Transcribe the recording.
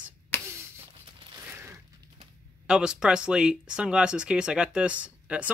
Elvis Presley sunglasses case. I got this.